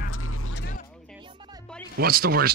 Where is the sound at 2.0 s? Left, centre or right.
Right.